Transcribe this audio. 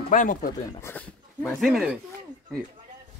Vamos pues, Brenda. Pues sí, mire, ve. Sí.